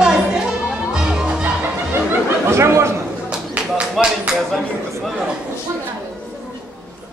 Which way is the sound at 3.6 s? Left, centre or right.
Centre.